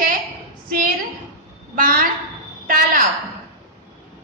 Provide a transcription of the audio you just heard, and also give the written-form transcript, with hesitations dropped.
શીર, બાણ, તાલાવ.